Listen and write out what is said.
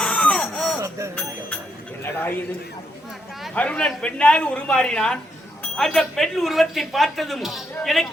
என்னடா இது? அருணன் பெண்ணாக உருமாறினான். அந்த பெண் உருவத்தை பார்த்ததும் எனக்கு